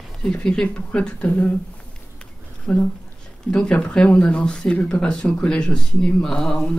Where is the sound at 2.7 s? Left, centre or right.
Centre.